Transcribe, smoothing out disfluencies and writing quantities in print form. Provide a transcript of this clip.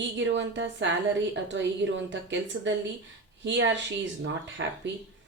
ಈಗಿರುವಂಥ salary ಅಥವಾ ಈಗಿರುವಂಥ ಕೆಲಸದಲ್ಲಿ he or she is not happy.